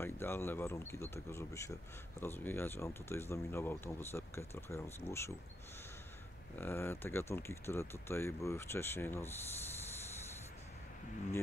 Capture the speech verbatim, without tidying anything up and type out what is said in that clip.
Idealne warunki do tego, żeby się rozwijać. On tutaj zdominował tą wysepkę, trochę ją zgłuszył. Te gatunki, które tutaj były wcześniej, no z... nie